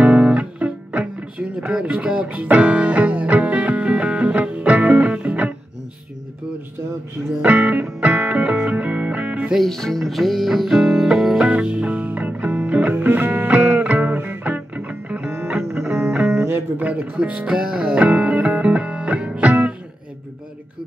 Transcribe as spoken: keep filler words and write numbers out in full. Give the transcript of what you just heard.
Soon they put a stop to that. And soon they put a stop to that. Facing Jesus. Mm, and everybody could stop. Everybody could.